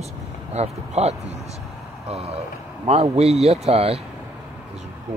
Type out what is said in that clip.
I have to pot these. My Wayetii is